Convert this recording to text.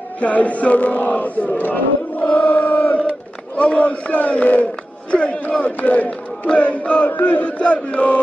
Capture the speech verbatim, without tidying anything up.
Que sera, sera. I won't stay here, drink ugly, we don't lose the.